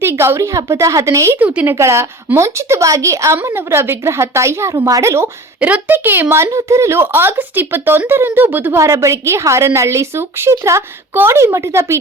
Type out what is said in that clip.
ಗೌರಿ ಹಬ್ಬದ 15 ದಿನಗಳ ಮುಂಚಿತವಾಗಿ ಅಮ್ಮನವರ ವಿಗ್ರಹ ತಯಾರು ಮಾಡಲು ವೃತ್ತಿಗೆ ಮಣ್ಣು ತರಲು ಆಗಸ್ಟ್ 21ರಂದು ಬುಧವಾರ ಬೆಳಗ್ಗೆ ಹಾರನಹಳ್ಳಿ ಸುಕ್ಷೇತ್ರ ಕೋಡಿ ಮಠದ.